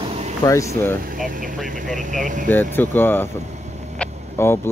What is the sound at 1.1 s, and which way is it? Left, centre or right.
Speech, right.